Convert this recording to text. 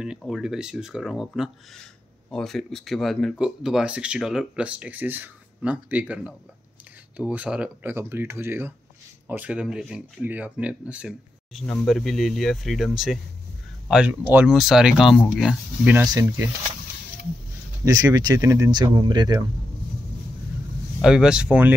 मैंने old device use कर रहा हूँ अपना, और फिर उसके बाद मेरे को दोबारा $60 प्लस टैक्सेस अपना पे करना होगा। तो वो सारा अपना कंप्लीट हो जाएगा। और उसके बाद हम ले लेंगे लिया आपने अपना सिम नंबर भी ले लिया फ्रीडम से। आज ऑलमोस्ट सारे काम हो गए हैं बिना सिम के, जिसके पीछे इतने दिन से घूम रहे थे हम। अभी बस फ़ोन।